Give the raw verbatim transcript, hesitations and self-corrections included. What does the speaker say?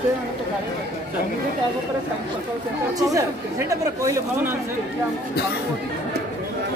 ଅଛି ସାର୍, ସେଇଟା ପରା କହିଲେ, ବୁଝୁନାହାନ୍ତି ସାର୍।